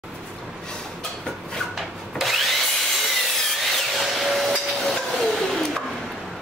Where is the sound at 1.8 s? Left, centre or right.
Centre.